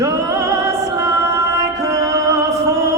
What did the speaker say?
Just like a